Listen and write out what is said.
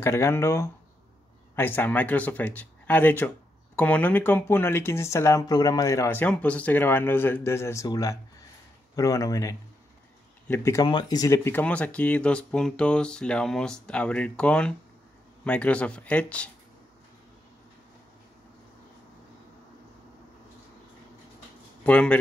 Cargando. Ahí está, Microsoft Edge. Ah, de hecho, como no es mi compu, no le quise instalar un programa de grabación, pues estoy grabando desde el celular. Pero bueno, miren. Le picamos, y si le picamos aquí dos puntos, le vamos a abrir con Microsoft Edge. Pueden ver